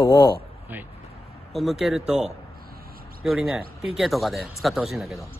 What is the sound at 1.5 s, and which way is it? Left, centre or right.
Speech, centre.